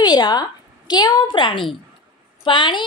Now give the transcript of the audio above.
ପୃଥିବୀର କେଉଁ ପ୍ରାଣୀ ପାଣି?